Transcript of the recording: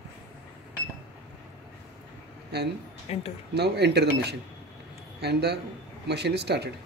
And enter. Now enter the machine, and the machine is started.